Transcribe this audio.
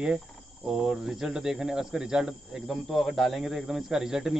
है। और रिजल्ट देखने, इसका रिजल्ट एकदम तो अगर डालेंगे तो एकदम इसका रिजल्ट नहीं।